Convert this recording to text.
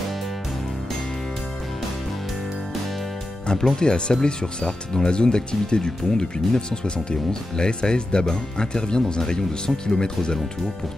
Implantée à Sablé-sur-Sarthe, dans la zone d'activité du pont depuis 1971, la SAS Dabin intervient dans un rayon de 100 km aux alentours pour